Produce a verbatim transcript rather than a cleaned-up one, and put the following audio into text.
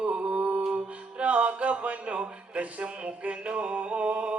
രാഘവനോ ദശമുഖനോ.